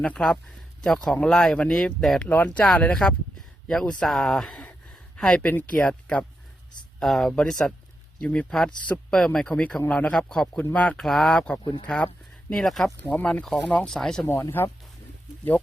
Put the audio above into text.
นะครับ เจ้าของไร่วันนี้แดดร้อนจ้าเลยนะครับ ยังอุตส่าห์ ให้เป็นเกียรติกับ บริษัทยูมิพัฒน์ซุปเปอร์ไมโครมิกของเรานะครับ ขอบคุณมากครับ ขอบคุณครับ นี่แหละครับ หัวมันของน้องสายสมรครับ ยก